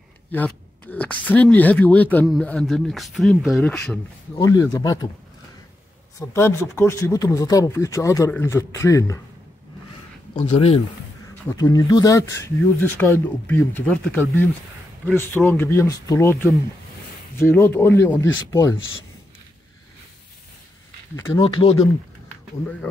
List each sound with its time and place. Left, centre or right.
0.3 s speech: centre
6.1 s speech: centre
10.3 s speech: left
21.2 s speech: centre